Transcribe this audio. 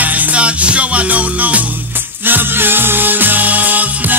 Start shower down now. The blood of